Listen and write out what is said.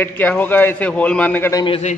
क्या होगा, ऐसे होल मारने का टाइम ऐसे।